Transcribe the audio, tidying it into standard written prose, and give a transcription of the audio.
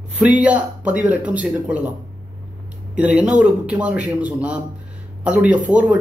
ஃப்ரீயாக பதிவிறக்கம் செய்து கொள்ளலாம். இதில் என்ன ஒரு முக்கியமான விஷயம்னு சொன்னால், அதனுடைய ஃபோர்வர்ட்.